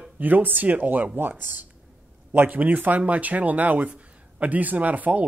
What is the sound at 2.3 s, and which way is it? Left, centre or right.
Speech, right.